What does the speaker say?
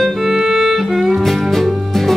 (no speech)